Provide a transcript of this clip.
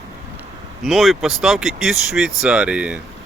Нові поставки із Швейцарії.